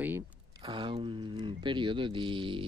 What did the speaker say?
A un periodo di